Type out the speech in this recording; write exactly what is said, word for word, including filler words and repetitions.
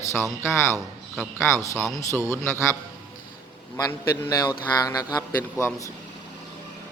สองเก้า กับ เก้าสองศูนย์ นะครับ มันเป็นแนวทางนะครับ เป็นความ